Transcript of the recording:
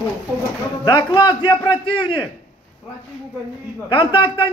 Доклад, где противник? Противника не видно. Контакта.